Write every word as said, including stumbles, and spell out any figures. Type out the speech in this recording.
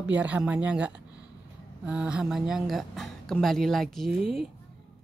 Biar hamanya nggak uh, hamanya nggak kembali lagi.